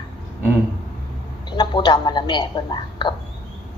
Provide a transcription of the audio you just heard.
อืม ที่น้ำปูดำมันละแม่เพิ่นน่ะกับ